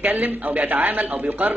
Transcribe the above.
بيتكلم أو بيتعامل أو بيقرر.